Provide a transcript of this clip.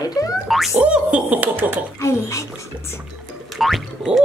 Ooh. I like that.